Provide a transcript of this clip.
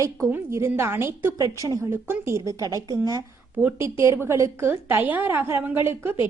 இருந்த அனைத்து பிரச்சனைகளுக்கும் தீர்வு கிடைக்குங்க. போட்டித் தேர்வுகளுக்கு தயாராகிறவங்களுக்கு.